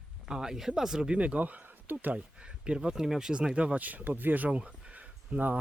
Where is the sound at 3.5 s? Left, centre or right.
Right.